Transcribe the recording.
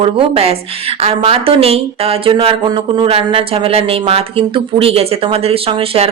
করব, ব্যাস। আর মা তো নেই, তার জন্য আর অন্য কোনো রান্নার ঝামেলা নেই। মা কিন্তু পুরী গেছে, তোমাদের সঙ্গে শেয়ার।